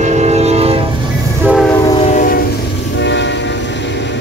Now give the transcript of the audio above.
(no speech)